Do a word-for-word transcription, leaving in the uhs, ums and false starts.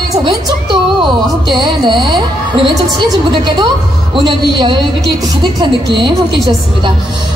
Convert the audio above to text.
저 왼쪽도 함께, 네. 우리 왼쪽 취재진 분들께도 오늘 이 열기 가득한 느낌 함께 해주셨습니다.